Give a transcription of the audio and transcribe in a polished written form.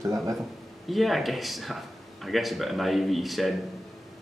To that level? Yeah, I guess a bit of naivety said.